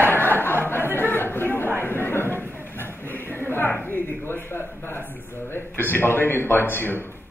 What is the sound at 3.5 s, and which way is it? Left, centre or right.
A man's voice, left.